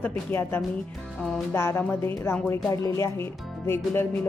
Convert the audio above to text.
मस्तपैकी आता मी दारामध्ये रांगोळी काढलेली आहे. रेग्युलर मी.